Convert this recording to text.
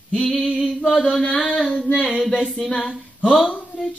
I vodo nad nebesima.